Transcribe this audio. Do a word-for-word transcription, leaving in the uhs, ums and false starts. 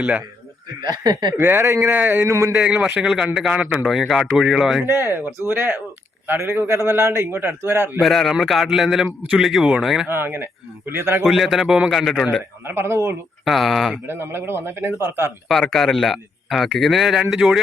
ഇല്ല. വേറെ ഇങ്ങനെ ഇതിനു മുന്നേ ഏതെങ്കിലും വർഷങ്ങൾ കണ്ട് കാണട്ടുണ്ടോ ഇങ്ങനെ കാട്ടുകോഴികളോ? പിന്നെ കുറച്ച് ദൂരെ കാടുകളിലേക്ക് കയറുന്നല്ലാണ്ട് ഇങ്ങോട്ട് അടുത്ത് വരാറില്ല. വരാറ്. നമ്മൾ കാട്ടിൽ എന്തെങ്കിലും ചുള്ളിക്ക് പോകണോ അങ്ങനെ? ആ, അങ്ങനെ ഉം. പുലിയത്തനൊക്കെ. പുല്ലേത്തനെ പോകുമ്പോ കണ്ടിട്ടുണ്ട്. അന്നേരം പറന്നു പോവുള്ളൂ. ആ ആ. ഇവിടെ നമ്മളിവിടെ വന്നാൽ പിന്നെ ഇത് പറക്കാറില്ല. പറക്കാറില്ല. ഓക്കെ, ഇതിന് രണ്ട് ജോഡി.